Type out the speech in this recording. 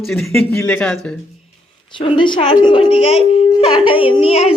কি লেখা আছে? সন্ধ্যে 7 ঘটিকায় তারা এমনি।